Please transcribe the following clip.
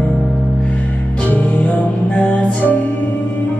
기억나지?